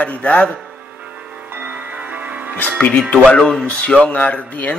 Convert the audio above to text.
Caridad, espiritual unción ardiente.